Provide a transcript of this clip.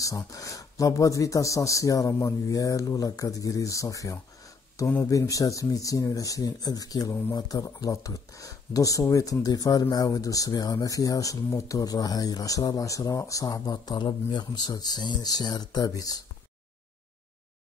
La boîte vitesses تاع السيارة manuelle و la carte grise صافية. طوموبيل مشات 220,000 كيلومتر la toute. 208 نظيفة، المعاود والصبيغة ما فيهاش، الموتور راه هايل 10 على 10. صاحب الطلب 195، سعر ثابت.